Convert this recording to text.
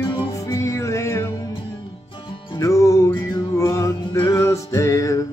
You feel him, know you understand.